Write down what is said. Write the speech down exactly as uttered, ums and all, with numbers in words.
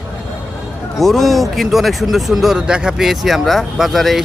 গরু কিন্তু অনেক সুন্দর সুন্দর দেখা পেয়েছি আমরা বাজারে।